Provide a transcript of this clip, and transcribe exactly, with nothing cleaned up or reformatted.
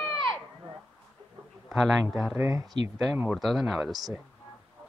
پلنگ دره، هفدهم مرداد نود و سه.